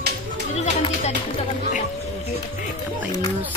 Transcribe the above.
Dito sa kantita, dito sa kantita. Apay news.